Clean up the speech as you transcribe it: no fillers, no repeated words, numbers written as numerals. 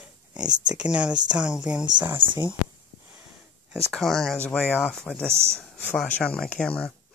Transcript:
He's sticking out his tongue, being sassy. His coloring is way off with this flash on my camera.